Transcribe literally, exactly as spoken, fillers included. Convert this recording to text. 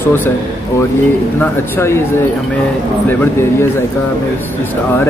Sauce है और ये इतना अच्छा ये हमें फ्लेवर दे रही है, जायका हमें इसका आ रहा है।